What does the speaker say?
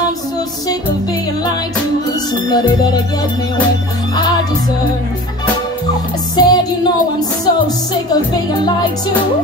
I'm so sick of being lied to. Somebody better get me what I deserve. I said, you know I'm so sick of being lied to.